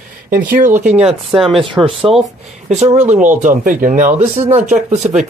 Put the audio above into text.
And here, looking at Samus herself, it's a really well done figure. Now, this is not Jakks Pacific.